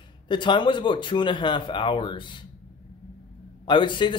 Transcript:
The time was about 2.5 hours. I would say the